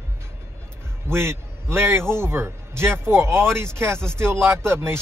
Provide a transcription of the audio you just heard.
With Larry Hoover, Jeff Ford, all these cats are still locked up and they